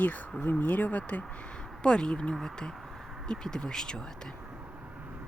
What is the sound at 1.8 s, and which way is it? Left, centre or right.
Speech, centre.